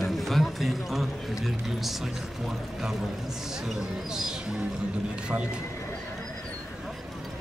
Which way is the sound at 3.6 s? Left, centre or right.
Centre.